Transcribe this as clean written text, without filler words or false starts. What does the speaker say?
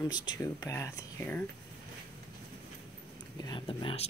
Rooms, 2 bath here. You have the master.